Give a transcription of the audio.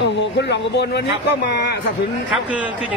โอ้โหคุณหลองอุบลวันนี้ก็มาสนับสนุน ครับคือ